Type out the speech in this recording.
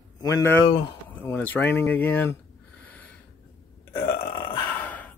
Window when it's raining again.